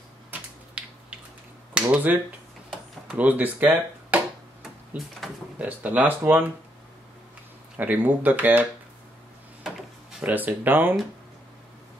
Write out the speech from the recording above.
Close it. Close this cap. That's the last one. Remove the cap. Press it down.